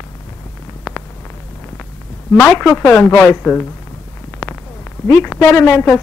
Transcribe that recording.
Microphone voices. The experimenter